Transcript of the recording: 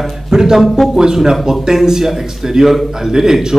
Pero tampoco es una potencia exterior al derecho.